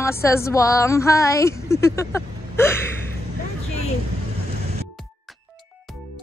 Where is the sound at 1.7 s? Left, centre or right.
Centre.